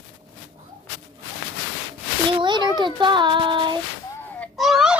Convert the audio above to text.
See you later. Goodbye.